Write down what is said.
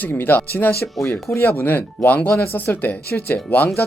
소식입니다. 지난 15일 코리아부는 왕관을 썼을 때 실제 왕자